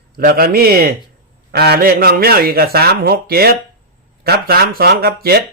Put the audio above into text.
แล้วก็มีเลขน้องแมวอีกก็367กับ32กับ7